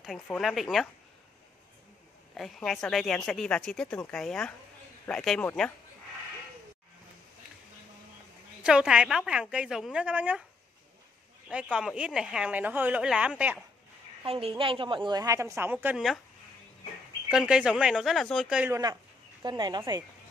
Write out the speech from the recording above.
Thành phố Nam Định nhá. Đây, ngay sau đây thì em sẽ đi vào chi tiết từng cái loại cây một nhá. Châu Thái bóc hàng cây giống nhá các bác nhá. Đây còn một ít này, hàng này nó hơi lỗi lá một tẹo. Thanh lý nhanh cho mọi người 260 một cân nhá. Cân cây giống này nó rất là dôi cây luôn ạ. Cân này nó phải